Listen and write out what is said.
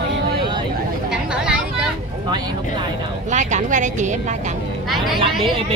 Cảnh mở like đi cưng. Thôi em không like đâu. Like cảnh qua đây chị, em like cảnh. Like đi.